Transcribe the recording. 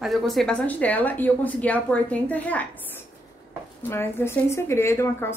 Mas eu gostei bastante dela e eu consegui ela por R$ 80. Mas é sem segredo, é uma calça.